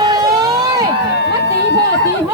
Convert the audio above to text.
ย มาตีพ่อตี